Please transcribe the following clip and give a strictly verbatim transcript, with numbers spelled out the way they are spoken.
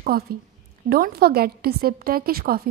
Coffee. Don't forget to sip Turkish coffee.